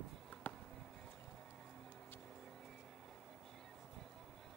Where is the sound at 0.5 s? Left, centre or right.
Left.